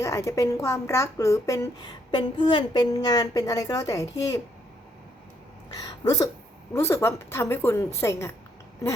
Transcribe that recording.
อาจจะเป็นความรักหรือเป็นเพื่อนเป็นงานเป็นอะไรก็แล้วแต่ที่ รู้สึกว่าทำให้คุณเซ็งอะนะ